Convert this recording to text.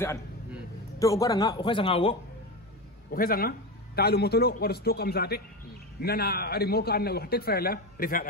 An to o garanga o xesanga wo o xesanga taal o moto le waro sutu kam saate nana a rimo ka ando naye wax deg fa yala refe a.